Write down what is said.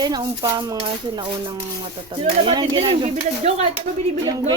Yan ang umpa mga sinaunang matatanda. Yan ang Sino na ba din ginagawa. Bibilad jo, kahit ano binibilad Yung no?